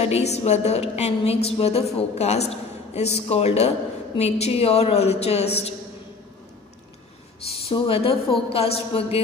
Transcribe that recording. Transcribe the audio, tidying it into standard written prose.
Studies weather and makes weather forecast is called a meteorologist. So weather forecast ಬಗ್ಗೆ.